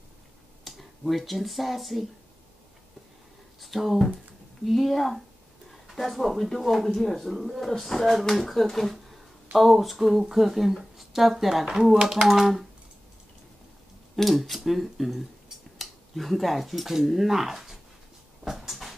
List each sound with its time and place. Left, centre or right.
0.7 s speech: centre
3.6 s speech: centre
14.1 s speech: centre
18.4 s a sound: centre